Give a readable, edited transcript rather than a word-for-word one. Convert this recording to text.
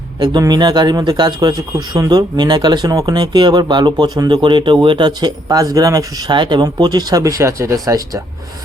একদম মিনাকারির মধ্যে কাজ করেছে, খুব সুন্দর মিনা কালেকশন। ওখানে আবার ভালো পছন্দ করে। এটা ওয়েট আছে 5 গ্রাম 160 এবং 25-26-এ আছে এটা সাইজটা।